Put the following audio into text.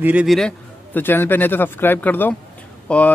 धीरे धीरे। तो चैनल पे नहीं तो सब्सक्राइब कर दो। और।